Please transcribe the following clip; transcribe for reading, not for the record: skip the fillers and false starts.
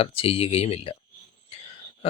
ചെയ്യുകയുമില്ല.